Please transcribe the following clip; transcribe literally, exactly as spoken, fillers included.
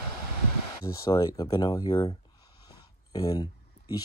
It's like I've been out here and each